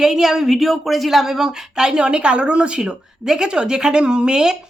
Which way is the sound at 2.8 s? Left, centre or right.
Centre.